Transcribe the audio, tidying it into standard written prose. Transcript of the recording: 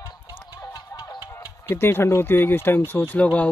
कितनी ठंड होती होगी उस टाइम, सोच लो।